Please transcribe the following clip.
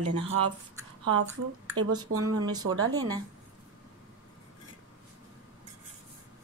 लेना, half table spoon में हमने सोडा लेना है।